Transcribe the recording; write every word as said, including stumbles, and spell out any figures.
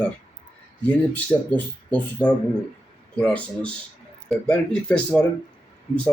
Yeni bisiklet dost, dostluklar bulur, kurarsınız. Benim ilk festivalim Mustafa.